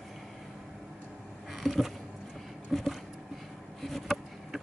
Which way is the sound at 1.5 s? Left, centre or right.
Centre.